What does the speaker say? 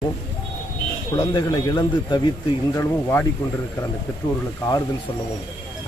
குழந்தைகளை இழந்து தவித்து இன்றளவும் வாடிக்கொண்டிருக்கிற அந்த பெற்றோர்களுக்கு ஆறுதல் சொல்லவும்.